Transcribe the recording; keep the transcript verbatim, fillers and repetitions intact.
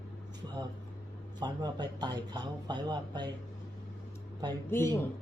เอ่อฝันว่าไปไต่เขาฝันว่าไปไป วิ่ง